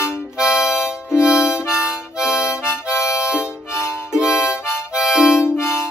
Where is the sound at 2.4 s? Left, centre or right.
Left.